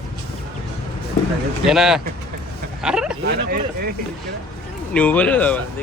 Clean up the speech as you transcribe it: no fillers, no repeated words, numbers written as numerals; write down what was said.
घे ना. अरे न्यू बोल.